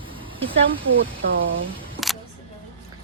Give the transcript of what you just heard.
Isang puto.